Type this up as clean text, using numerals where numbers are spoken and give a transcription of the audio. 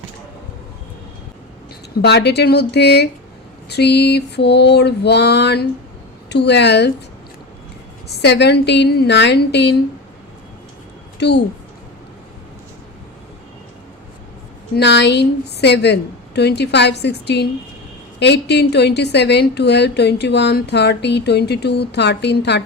বার্থডেটের মধ্যে 3, 4, 1, 12, 17, 19, 2, 9, 7, 25, 16, 18, 27, 12, 21, 30, 22, 13, 30।